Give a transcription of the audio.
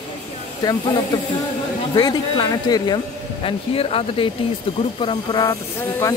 Temple of the Vedic Planetarium, and here are the deities, the Guru Parampara, the Sri.